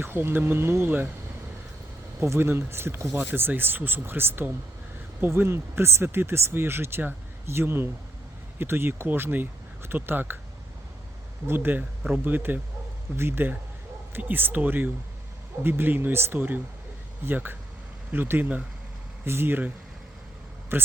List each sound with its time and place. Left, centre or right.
0.0 s speech: right
2.2 s speech: right
11.4 s speech: right
19.2 s speech: right